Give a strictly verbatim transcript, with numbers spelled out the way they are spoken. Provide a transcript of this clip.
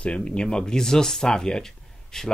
Tym nie mogli zostawiać śladów.